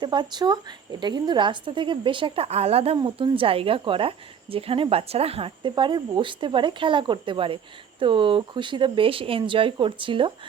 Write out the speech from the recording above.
পাচ্ছ, এটা কিন্তু রাস্তা থেকে বেশ একটা আলাদা মতন জায়গা করা, যেখানে বাচ্চারা হাঁটতে পারে, বসতে পারে, খেলা করতে পারে। তো খুশি তো বেশ এনজয় করছিল।